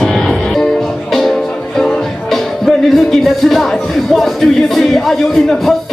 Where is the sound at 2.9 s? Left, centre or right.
Centre.